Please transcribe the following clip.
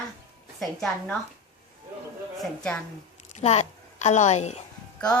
แสงจันทร์เนาะ แสงจันทร์ และอร่อย ก็